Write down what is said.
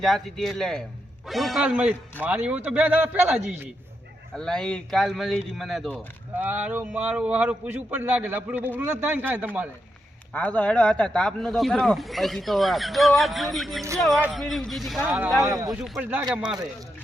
જાતી હતી એટલે. શું કાલ મળી? મારી એવું તો 2 દાડા પહેલા જી છે. અલ્લા, એ કાલ મળી હતી મને તો. તારું મારું હારું પૂછવું પણ લાગે, લફડું બફડું નથી થાય ને કાંઈ તમારે? હા તો હેડો, હતા તાપનું તો કરો, પછી તો વાત. જો વાત ફેરવી દીધી, જો વાત ફેરવી દીધી. કાં પૂછવું પણ લાગે મારે.